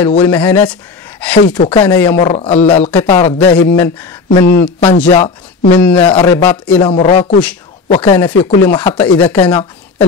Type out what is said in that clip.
والمهانات، حيث كان يمر القطار الذاهب من طنجة من الرباط إلى مراكش، وكان في كل محطة إذا كان.